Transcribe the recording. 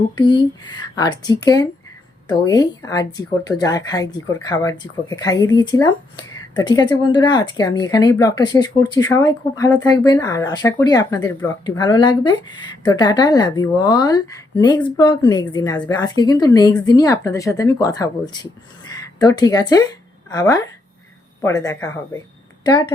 রুটি আর চিকেন। তো এই আর জিকোর তো যা খাই, জিকোর খাবার জিকোকে খাইয়ে দিয়েছিলাম। তো ঠিক আছে বন্ধুরা, আজকে আমি এখানেই ব্লগটা শেষ করছি। সবাই খুব ভালো থাকবেন আর আশা করি আপনাদের ব্লগটি ভালো লাগবে। তো tata, love you all. Next blog next দিন আসবে। আজকে কিন্তু নেক্সট দিনই আপনাদের সাথে আমি কথা বলছি। তো ঠিক আছে, আবার পরে দেখা হবে। টাটা।